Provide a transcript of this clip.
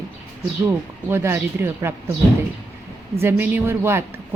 रोग व दारिद्र्य प्राप्त होते. जमिनीवर वात.